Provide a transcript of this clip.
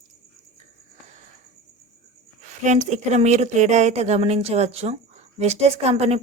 Friends, ఇక్కడ మీరు తేడా అయితే గమనించవచ్చు. Vestige company.